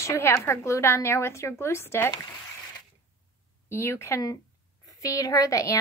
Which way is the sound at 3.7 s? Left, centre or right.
Left.